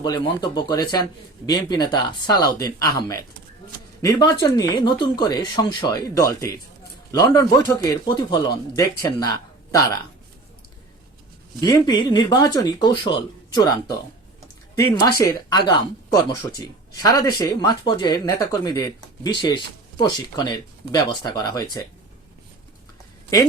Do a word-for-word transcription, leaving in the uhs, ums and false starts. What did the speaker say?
বলে মন্তব্য করেছেন বিএনপি নেতা সালাউদ্দিন আহমেদ। নির্বাচন নিয়ে নতুন করে সংশয় দলটির। লন্ডন বৈঠকের প্রতিফলন দেখছেন না তারা। বিএনপির নির্বাচনী কৌশল চূড়ান্ত। তিন মাসের আগাম কর্মসূচি। সারা দেশে মাঠ পর্যায়ের নেতাকর্মীদের বিশেষ প্রশিক্ষণের ব্যবস্থা করা হয়েছে।